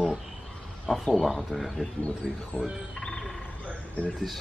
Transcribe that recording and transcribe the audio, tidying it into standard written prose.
Afvalwater heeft iemand erin gegooid. En het is.